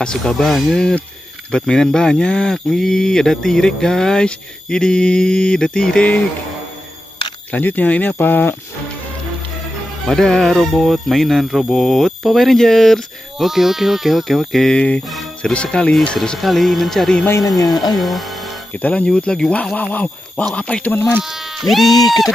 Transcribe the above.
Suka banget. Dapat mainan banyak. Wih, ada T-Rex guys. Ini ada T-Rex. Selanjutnya ini apa? Ada robot, mainan robot Power Rangers. Oke. Seru sekali mencari mainannya. Ayo, kita lanjut lagi. Wow. Wow, apa itu teman-teman? Jadi kita